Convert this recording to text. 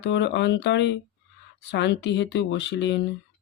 অন্তরে শ্রান্তি হেতু বসিলেন।